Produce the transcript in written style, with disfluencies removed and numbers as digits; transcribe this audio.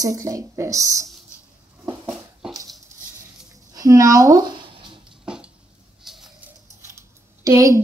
It like this. Now take